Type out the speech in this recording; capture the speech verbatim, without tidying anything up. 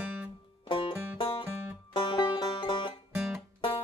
(no speech)